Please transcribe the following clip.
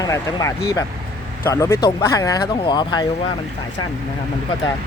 แต่จังหวะที่แบบจอดรถไม่ตรงบ้างนะต้องขออภัยเพราะว่ามันสายสั้นนะครับ มันก็จะ